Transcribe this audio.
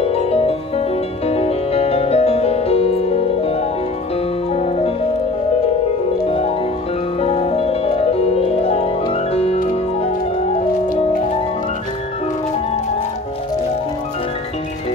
(no speech)